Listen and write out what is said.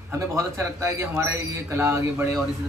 हमें बहुत अच्छा लगता है कि हमारा ये कला आगे बढ़े और इसी।